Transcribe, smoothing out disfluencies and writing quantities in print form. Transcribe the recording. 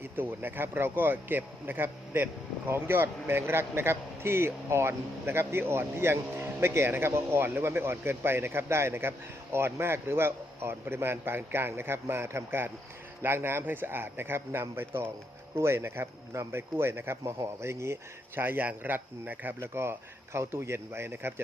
อีตูนนะครับ เราก็เก็บนะครับเด็ดของยอดแมงรักนะครับที่อ่อนนะครับที่อ่อนที่ยังไม่แก่นะครับเอาอ่อนหรือว่าไม่อ่อนเกินไปนะครับได้นะครับ อ่อนมากหรือว่าอ่อนปริมาณปานกลางนะครับ มาทำการล้างน้ำให้สะอาดนะครับนำใบตองกล้วยนะครับนำใบกล้วยนะครับ มาห่อไว้อย่างนี้ใช้ยางรัดนะครับ แล้วก็เข้าตู้เย็นไว้นะครับจะ